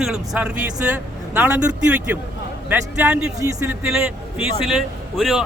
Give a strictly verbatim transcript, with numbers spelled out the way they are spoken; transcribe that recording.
Service നാളെ നിർത്തിവെക്കും. Bus stand ഫീസിൽ ഫീസിൽ ഒരു.